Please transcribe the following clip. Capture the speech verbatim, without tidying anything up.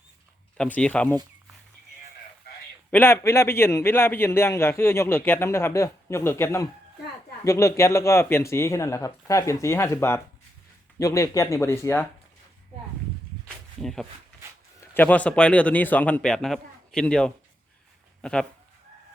ทำสีขาวมุก เวลาเวลาไปยื่นเวลาไปยื่นเรื่องก็คือยกเลิกแก๊สน้ำนะครับเด้อยกเลิกแก๊สน้ำ จ้าจ้า ยกเลิกแก๊สแล้วก็เปลี่ยนสีแค่นั้นแหละครับค่าเปลี่ยนสีห้าสิบบาท ยกเลิกแก๊สนี่บริเสีย จ้า นี่ครับเฉพาะสปอยเลอร์ตัวนี้สองพันแปดนะครับชิ้นเดียวนะครับ